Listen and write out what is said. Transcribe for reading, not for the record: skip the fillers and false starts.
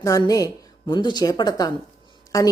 ప్రయత్నాన్నే ముందు చేపడతాను అని.